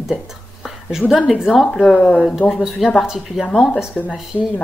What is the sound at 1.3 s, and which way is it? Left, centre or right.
Speech, centre.